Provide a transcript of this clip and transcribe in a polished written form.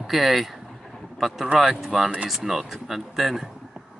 Okay, but the right one is not. And then